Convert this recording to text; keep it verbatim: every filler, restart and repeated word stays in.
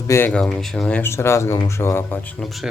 Biegał mi się, no jeszcze raz go muszę łapać. No przy...